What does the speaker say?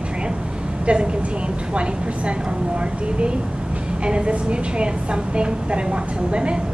Nutrient? Does it contain 20% or more DV? And is this nutrient something that I want to limit?